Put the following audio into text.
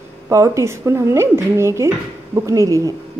पाव teaspoon हमने धनिए की बुकनी ली है।